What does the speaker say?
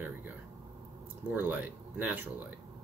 There we go. More light, natural light.